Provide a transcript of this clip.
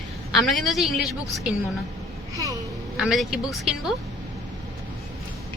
আমরা কিন্তু যে ইংলিশ বুকস কিনবো না। হ্যাঁ। আমরা যে কি বুকস কিনবো?